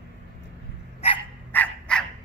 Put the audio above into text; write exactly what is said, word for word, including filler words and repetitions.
(no speech)